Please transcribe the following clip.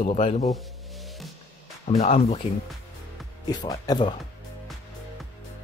Available. I mean, I'm looking, if I ever.